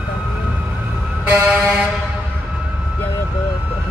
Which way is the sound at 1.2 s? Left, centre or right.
Centre.